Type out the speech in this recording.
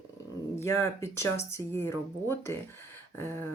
Я під час цієї роботи.